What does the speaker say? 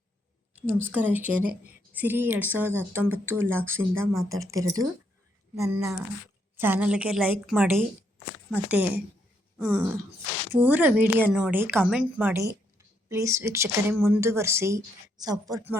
ನಮಸ್ಕಾರ ವೀಕ್ಷಕರೇ, ಸಿರಿ 2019 ಲಾಕ್ಸಿಂದ ಮಾತಾಡ್ತಿರೋದು. ನನ್ನ ಚಾನಲ್ಗೆ ಲೈಕ್ ಮಾಡಿ ಮತ್ತು ಪೂರ ವಿಡಿಯೋ ನೋಡಿ, ಕಮೆಂಟ್ ಮಾಡಿ ಪ್ಲೀಸ್ ವೀಕ್ಷಕರೇ. ಮುಂದುವರಿಸಿ, ಸಪೋರ್ಟ್ ಮಾಡಿ.